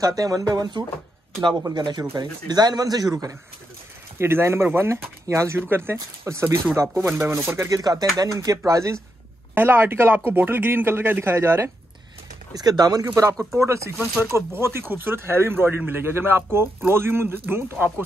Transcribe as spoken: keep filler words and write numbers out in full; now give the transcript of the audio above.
दिखाते हैं one by one suit. आप ओपन करना शुरू करें, डिज़ाइन वन से शुरू करें। ये design number one है, यहाँ से शुरू करते हैं और सभी सूट आपको one by one open करके दिखाते हैं। Then इनके प्राइजेस। पहला आर्टिकल आपको bottle green colour का दिखाया जा रहा है। इसके दामन के ऊपर आपको total sequence work और बहुत ही खूबसूरत हैवी एम्ब्रॉयडरी मिलेगी। अगर मैं आपको क्लोज व्यू में दूं तो आपको।